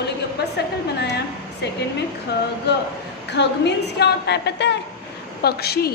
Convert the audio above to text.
के ऊपर सर्कल बनाया। सेकंड में खग, खग मीन्स क्या होता है पता है? पक्षी।